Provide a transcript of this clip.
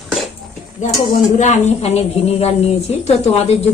দেখো বন্ধুরা, আমি এখানে ভিনিগার নিয়েছি। তো তোমাদের যদি